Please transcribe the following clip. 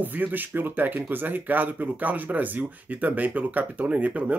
Ouvidos pelo técnico Zé Ricardo, pelo Carlos Brasil e também pelo capitão Nenê, pelo menos.